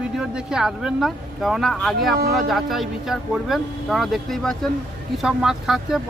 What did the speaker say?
Video দেখে আসবেন না, কেননা আগে আপনারা যাচাই বিচার করবেন। কেননা দেখতেই পাচ্ছেন কী সব মাছ খাচ্ছে।